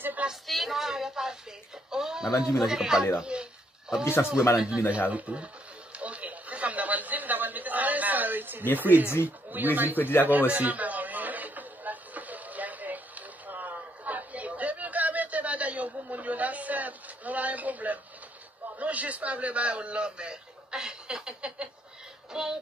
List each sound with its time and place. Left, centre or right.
0.5 s speech: centre
4.6 s speech: centre
5.9 s a sound: right
8.7 s speech: right
9.9 s speech: left
10.5 s chatter: right
18.8 s a sound: right
22.3 s music: centre